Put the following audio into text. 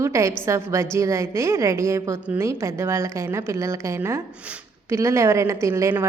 Two types of బజ్జీలు అయితే ready అయిపోతుంది. పెద్దవాళ్ళకైనా పిల్లలకైనా. పిల్లలు ఎవరైనా తినలేని.